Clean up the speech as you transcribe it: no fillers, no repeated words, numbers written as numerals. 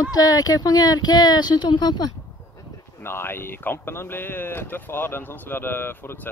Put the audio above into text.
Mot Kaupanger, hva syns du om kampen? Nei, kampen den blir tøff og hard, den sånn som vi hadde forutsett.